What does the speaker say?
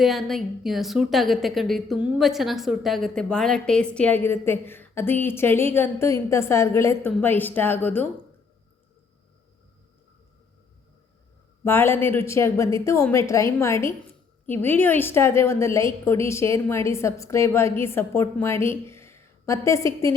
ಅನ್ನ ಸೂಟ್ ಆಗುತ್ತೆ ಕಣ್ರಿ, ತುಂಬ ಚೆನ್ನಾಗಿ ಸೂಟ್ ಆಗುತ್ತೆ, ಭಾಳ ಟೇಸ್ಟಿಯಾಗಿರುತ್ತೆ. ಅದು ಈ ಚಳಿಗಂತೂ ಇಂಥ ಸಾರುಗಳೇ ತುಂಬ ಇಷ್ಟ ಆಗೋದು. ಭಾಳನೇ ರುಚಿಯಾಗಿ ಬಂದಿತ್ತು, ಒಮ್ಮೆ ಟ್ರೈ ಮಾಡಿ. ಈ ವಿಡಿಯೋ ಇಷ್ಟ ಆದರೆ ಒಂದು ಲೈಕ್ ಕೊಡಿ, ಶೇರ್ ಮಾಡಿ, ಸಬ್ಸ್ಕ್ರೈಬ್ ಆಗಿ ಸಪೋರ್ಟ್ ಮಾಡಿ. ಮತ್ತೆ ಸಿಗ್ತೀನಿ.